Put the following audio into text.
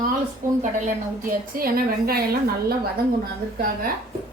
4 spoon கடலை எண்ணெய் ஊற்றியாச்சு. ஏன்னா வெங்காயம்லாம் நல்லா வதங்கணும், அதற்காக.